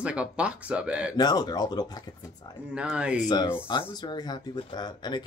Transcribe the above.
It's like a box of it. No, they're all little packets inside. Nice. So I was very happy with that. And again,